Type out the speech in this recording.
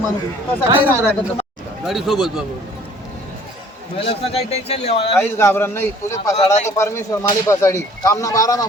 तसं काही राहणार तर गाडी सोबत बरोबर. बैलाचं काही टेन्शन लेवा. काहीच घाबरत नाही. तुले फसाडा तो परमेश्वर माले फसाडी कामना बारा.